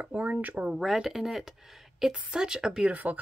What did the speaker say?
orange or red in it. It's such a beautiful